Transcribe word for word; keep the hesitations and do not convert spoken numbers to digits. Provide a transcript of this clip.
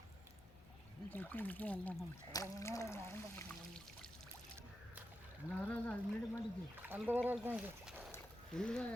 அந்த விரல் தான் இது.